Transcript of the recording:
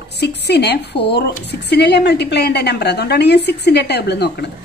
സിക്സിനെ four, സിക്സിനല്ലേ multiply ചെയ്യേണ്ട number, അതുകൊണ്ടാണ് ഞാൻ സിക്സിന്റെ ടേബിൾ നോക്കുന്നത്.